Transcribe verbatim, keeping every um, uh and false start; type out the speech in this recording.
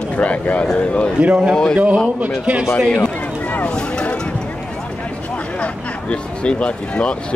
Track out here. You don't have to go home, but you can't stay here. Just seems like he's not.